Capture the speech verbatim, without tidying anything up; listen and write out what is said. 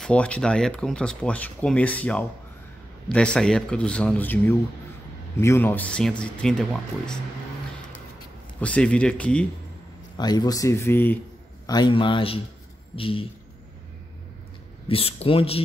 Forte da época, um transporte comercial dessa época dos anos de mil, mil novecentos e trinta alguma coisa. Você vira aqui, aí você vê a imagem de Visconde.